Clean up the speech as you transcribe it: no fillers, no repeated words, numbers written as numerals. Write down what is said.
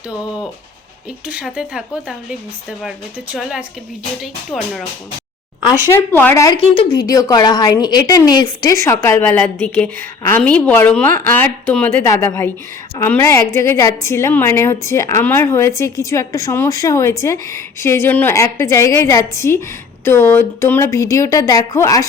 তো একটু সাথে থাকো, তাহলেই বুঝতে পারবে। তো চলো, আজকের ভিডিওটা একটু অন্যরকম। আসার পর আর কিন্তু ভিডিও করা হয়নি। এটা নেক্সট ডে সকালবেলার দিকে আমি, বড় মা আর তোমাদের দাদা ভাই আমরা এক জায়গায় যাচ্ছিলাম। মানে হচ্ছে আমার হয়েছে কিছু একটা সমস্যা হয়েছে, সেই জন্য একটা জায়গায় যাচ্ছি। তো তোমরা ভিডিওটা দেখো।